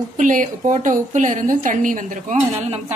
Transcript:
போட்ட உப்புல இருந்தும் தண்ணி வந்திருக்கும். அதனால நம்ம